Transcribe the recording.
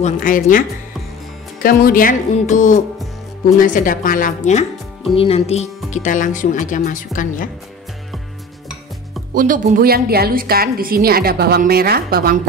Buang airnya. Kemudian untuk bunga sedap malamnya ini nanti kita langsung aja masukkan ya. Untuk bumbu yang dihaluskan di sini ada bawang merah, bawang